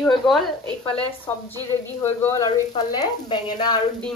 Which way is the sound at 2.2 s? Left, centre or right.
Centre.